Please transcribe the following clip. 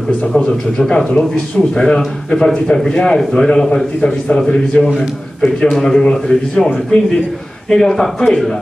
Questa cosa ci ho giocato, l'ho vissuta, era le partite a biliardo, era la partita vista alla televisione perché io non avevo la televisione, quindi in realtà quella.